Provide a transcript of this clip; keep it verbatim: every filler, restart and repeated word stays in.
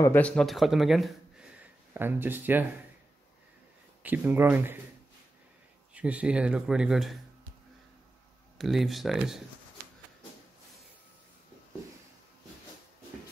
My best not to cut them again, and just yeah, keep them growing. As you can see here, they look really good. The leaves, that is.